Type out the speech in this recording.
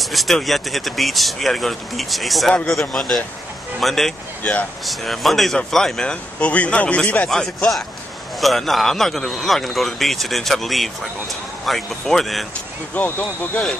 We're still yet to hit the beach. We got to go to the beach ASAP. We'll probably go there Monday. Monday? Yeah. Yeah, Monday's our flight, man. Well, we leave at 6 o'clock. But nah, I'm not gonna go to the beach and then try to leave like on time, like before then. We go, don't we'll get it.